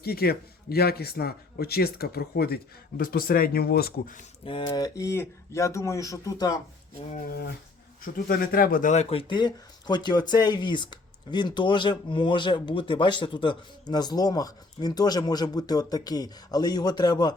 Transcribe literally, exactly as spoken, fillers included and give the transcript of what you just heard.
Наскільки якісна очистка проходить безпосередньо воску. Е, і я думаю, що тут, е, що тут не треба далеко йти, хоч і оцей віск, він теж може бути, бачите, тут на зломах, він теж може бути от такий, але його треба.